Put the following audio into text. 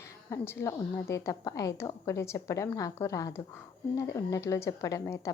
మనసులో ఉన్నదే తప్ప ఏదో ఒకటి చెప్పడం నాకు రాదు. ఉన్నది ఉన్నట్లు చెప్పడమే తప్ప.